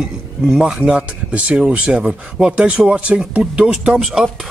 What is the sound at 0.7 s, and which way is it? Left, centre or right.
Speech, right.